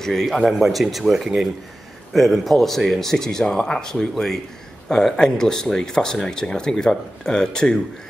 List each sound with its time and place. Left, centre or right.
0.0 s speech: centre